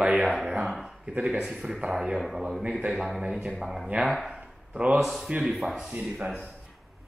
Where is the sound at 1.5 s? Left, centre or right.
Centre.